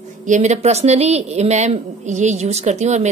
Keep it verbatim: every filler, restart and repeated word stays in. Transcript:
ये मेरा पर्सनली मैं ये यूज करती हूँ और मेरा।